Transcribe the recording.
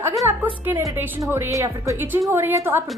अगर आपको skin irritation हो रही है या फिर कोई इचिंग हो रही है तो आप